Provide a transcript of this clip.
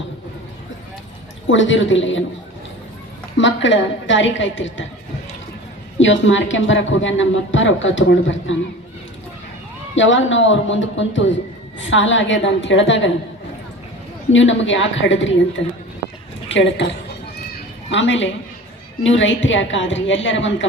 ಉಳಿದಿರುವುದಿಲ್ಲ ಏನು. ಮಕ್ಕಳ ದಾರಿ ಕಾಯ್ತಿರ್ತಾರೆ. ಇವತ್ತು ಮಾರ್ಕೆಂಬರಕ್ಕೆ ಹೋಗ್ಯಾನ ನಮ್ಮಪ್ಪ, ರೊಕ್ಕ ತೊಗೊಂಡು ಬರ್ತಾನೆ. ಯಾವಾಗ ನಾವು ಅವ್ರ ಮುಂದೆ ಕುಂತು ಸಾಲ ಆಗ್ಯದ ಅಂತ ಹೇಳಿದಾಗ, ನೀವು ನಮಗೆ ಯಾಕೆ ಹಡದ್ರಿ ಅಂತ ಕೇಳ್ತಾರೆ. ಆಮೇಲೆ ನೀವು ರೈತರು ಯಾಕೆ ಆದ್ರಿ, ಎಲ್ಲರ ಒಂದು.